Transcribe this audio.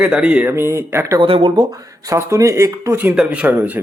দাঁড়িয়ে আমি একটা কথাই বলবো, স্বাস্থ্য নিয়ে একটু চিন্তার বিষয় রয়েছে।